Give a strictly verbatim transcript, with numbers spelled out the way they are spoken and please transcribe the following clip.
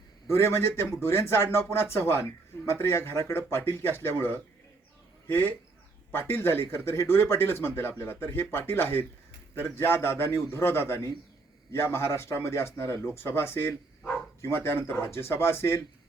डुरे म्हणजे ते डुरेंचं आडनाव पुन्हा चव्हाण, मात्र या घराकडं पाटीलकी असल्यामुळं हे पाटील झाले. खरं तर हे डुरे पाटीलच म्हणता येईल आपल्याला. तर हे पाटील आहेत. तर ज्या दादानी, उद्धवराव दादानी या महाराष्ट्रामध्ये असणारा लोकसभा असेल किंवा त्यानंतर राज्यसभा असेल.